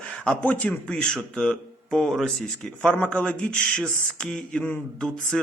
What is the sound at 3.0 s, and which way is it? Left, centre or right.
A man's voice, left.